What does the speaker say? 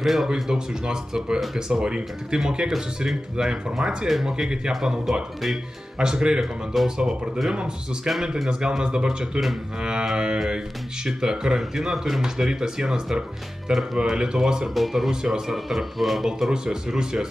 Tikrai labai daug sužinosit apie savo rinką. Tik tai mokėkit susirinkti tą informaciją ir mokėkit ją panaudoti. Tai aš tikrai rekomendavau savo pardavimams susiskambinti, nes gal mes dabar čia turim šitą karantiną, turim uždarytas sienas tarp Lietuvos ir Baltarusijos ar tarp Baltarusijos ir Rusijos.